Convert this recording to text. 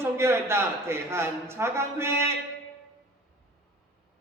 성결당 대한자강회.